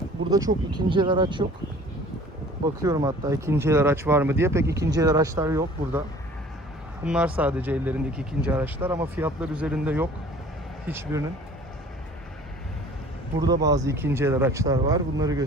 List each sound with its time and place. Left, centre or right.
0.3 s speech: centre
2.8 s speech: centre
7.0 s speech: centre
13.4 s speech: centre